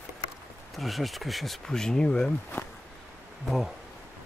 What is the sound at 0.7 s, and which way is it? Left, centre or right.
Speech, centre.